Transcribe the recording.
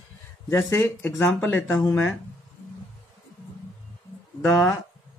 जैसे एग्जाम्पल लेता हूं मैं, द